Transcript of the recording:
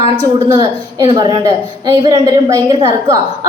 കാണിച്ചു കൂട്ടുന്നത് എന്ന് പറഞ്ഞുകൊണ്ട് ഇവർ രണ്ടുപേരും ഭയങ്കര തർക്കമാണ്.